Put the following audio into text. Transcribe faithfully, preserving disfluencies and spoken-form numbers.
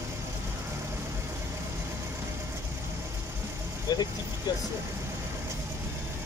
Rectification.